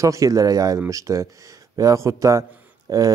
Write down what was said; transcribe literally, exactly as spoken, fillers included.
Çox yerlərə yayılmışdı. Və yaxud da e,